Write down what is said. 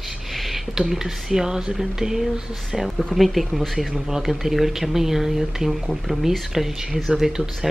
Eu tô muito ansiosa, meu Deus do céu. Eu comentei com vocês no vlog anterior que amanhã eu tenho um compromisso pra gente resolver tudo certo.